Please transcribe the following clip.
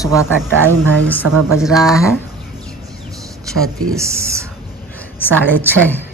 सुबह का टाइम है, इस समय बज रहा है 6:30, 6:30।